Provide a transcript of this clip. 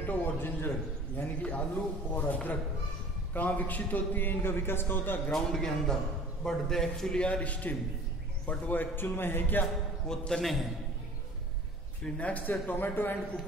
और जिंजर यानी कि आलू और अदरक कहाँ विकसित होती है, इनका विकास क्या होता है? ग्राउंड के अंदर। But they actually are stem, but वो एक्चुअल में है क्या, वो तने हैं। फिर नेक्स्ट है टोमेटो एंड।